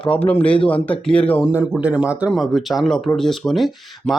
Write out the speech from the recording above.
Problem లేదు, అంత క్లియర్గా ఉందనుకుంటేనే మాత్రం మా ఛానల్ అప్లోడ్ చేసుకొని మా.